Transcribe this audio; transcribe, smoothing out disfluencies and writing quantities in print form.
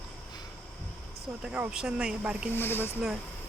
So आता काय option नाही आहे, पार्किंगमध्ये बसलो आहे.